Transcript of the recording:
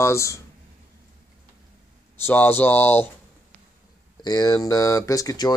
Sawzall, and biscuit joint.